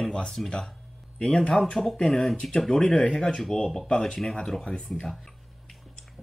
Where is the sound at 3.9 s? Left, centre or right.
Centre.